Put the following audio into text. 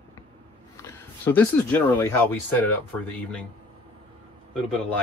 So this is generally how we set it up for the evening. A little bit of light.